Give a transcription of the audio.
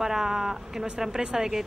Para que nuestra empresa, de que